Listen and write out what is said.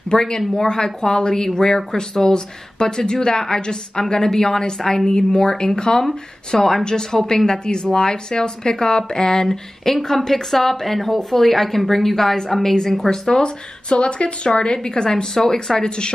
bring in more high quality, rare crystals. But to do that, I'm gonna be honest, I need more income. So I'm just hoping that these live sales pick up and income picks up, and hopefully I can bring you guys amazing crystals. So let's get started because I'm so excited to show